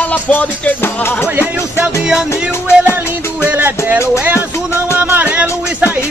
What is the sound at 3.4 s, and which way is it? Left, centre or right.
Music, right.